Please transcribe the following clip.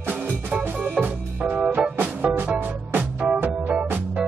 (no speech)